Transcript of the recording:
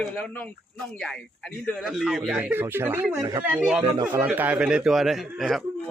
ดินแล้วน่องใหญ่ อันนี้เดินแล้วเข่าใหญ่ บริเวณเขาฉลากนะครับ เดินออกกำลังกายไปในตัวด้วยนะครับ